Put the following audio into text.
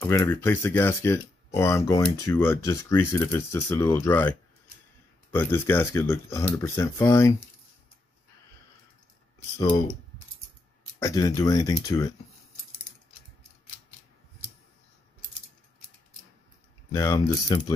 I'm going to replace the gasket, or I'm going to just grease it if it's just a little dry. But this gasket looked 100% fine, so I didn't do anything to it. Now I'm just simply